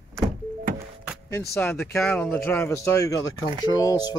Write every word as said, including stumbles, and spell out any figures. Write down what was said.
Inside the car on the driver's door you've got the controls for